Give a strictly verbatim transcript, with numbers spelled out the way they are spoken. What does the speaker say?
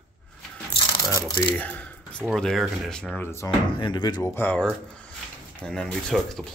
That'll be for the air conditioner with its own individual power. And then we took the